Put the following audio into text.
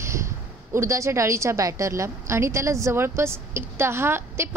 उडदाच्या डाळीच्या बॅटरला आणि त्याला जवळपास एक 10 ते